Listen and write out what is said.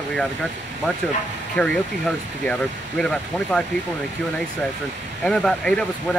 We got a bunch of karaoke hosts together. We had about 25 people in a Q&A session, and about 8 of us went